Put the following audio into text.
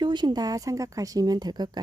키우신다 생각하시면 될 것 같습니다.